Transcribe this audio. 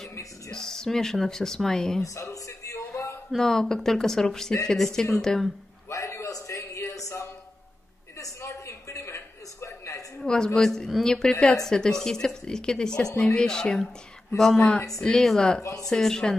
Смешано все с майей. Но как только Сварупа-сиддхи достигнуты, у вас будет не препятствие, то есть есть какие-то естественные вещи. Бхаума Лила совершенно.